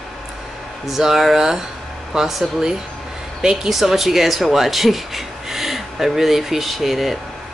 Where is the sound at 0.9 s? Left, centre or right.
Centre.